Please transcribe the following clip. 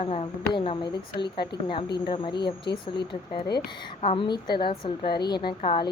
விடு, நம்ம எதுக்கு சொல்லி காட்டிக்கினேன் அப்படின்ற மாதிரி எஃப்ஜே சொல்லிட்டு இருக்காரு. அமித்தை தான் சொல்கிறாரு. ஏன்னா காலை.